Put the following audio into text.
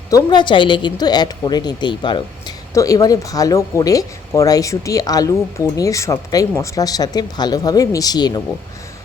তোমরা চাইলে কিন্তু অ্যাড করে নিতেই পারো। তো এবারে ভালো করে কড়াইশুঁটি, আলু, পনির সবটাই মশলার সাথে ভালোভাবে মিশিয়ে নেব।